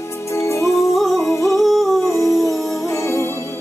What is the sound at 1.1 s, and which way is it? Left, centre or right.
Yodeling, left.